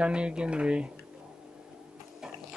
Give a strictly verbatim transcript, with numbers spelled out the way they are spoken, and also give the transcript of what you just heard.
New Guinea.